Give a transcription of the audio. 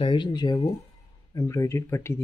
Side जो है वो एम्ब्रॉयडर्ड पट्टी दी।